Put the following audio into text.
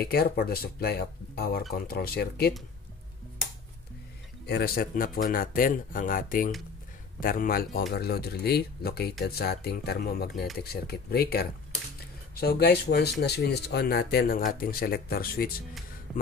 Breaker for the supply of our control circuit. I-reset na po natin ang ating thermal overload relay located sa ating thermomagnetic circuit breaker. So guys, once na switch on natin ang ating selector switch,